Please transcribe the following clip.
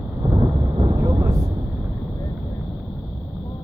Çekiyor muyuz?